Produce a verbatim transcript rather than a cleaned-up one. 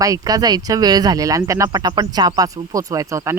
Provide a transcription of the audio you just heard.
बायका जायचा वेळ झालेला आणि त्यांना पटापट चहा पाच पोचवायचा होता. आणि.